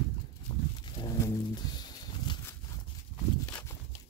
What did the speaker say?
And